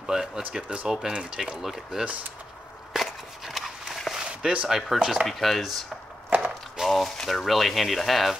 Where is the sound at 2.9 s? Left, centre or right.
Centre.